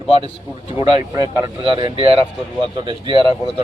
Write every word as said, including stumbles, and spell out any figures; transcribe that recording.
Bodies గురించి కూడా ఇప్పుడే కలెక్టర్ గారు ఎన్డీఆర్ఎఫ్ తోటి, వాళ్ళతో, ఎస్డీఆర్ఎఫ్ వాళ్ళతో.